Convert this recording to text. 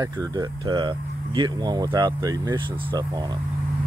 To get one without the emission stuff on it.